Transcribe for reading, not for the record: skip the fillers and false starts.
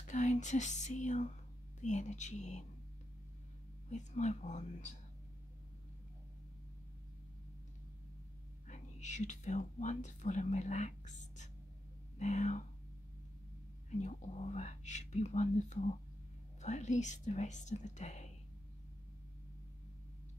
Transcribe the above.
Going to seal the energy in with my wand, and you should feel wonderful and relaxed now, and your aura should be wonderful for at least the rest of the day.